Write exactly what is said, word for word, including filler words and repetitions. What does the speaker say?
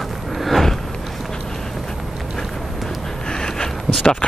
And stuff.